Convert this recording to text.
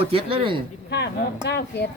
7เลยนี่ ค่ะ697